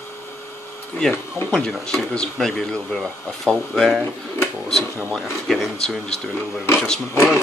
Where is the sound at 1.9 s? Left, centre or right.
Centre.